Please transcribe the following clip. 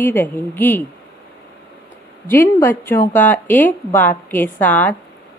रहेगी। जिन बच्चों का एक बाप के साथ।